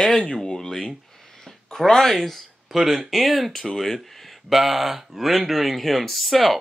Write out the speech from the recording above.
Annually, Christ put an end to it by rendering himself.